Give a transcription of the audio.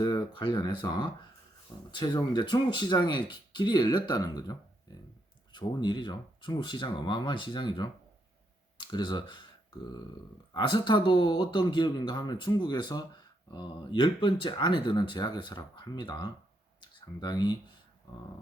관련해서 최종 이제 중국 시장에 길이 열렸다는 거죠. 예, 좋은 일이죠. 중국 시장 어마어마한 시장이죠. 그래서 그 아스타도 어떤 기업인가 하면 중국에서 10번째 안에 드는 제약회사라고 합니다. 상당히